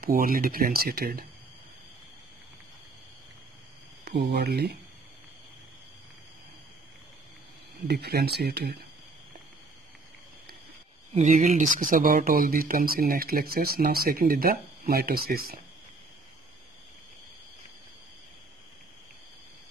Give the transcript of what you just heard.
Poorly differentiated. Poorly differentiated. We will discuss about all these terms in next lectures. Now second is the mitosis.